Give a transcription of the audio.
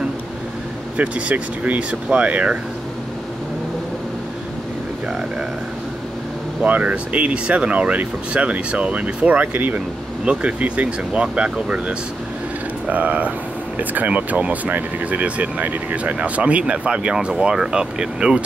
56 degree supply air. We got water is 87 already from 70. So I mean, before I could even look at a few things and walk back over to this, it's come up to almost 90 degrees. It is hitting 90 degrees right now. So I'm heating that 5 gallons of water up in no